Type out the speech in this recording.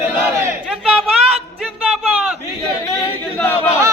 జిందాబాద్, జిందాబాద్.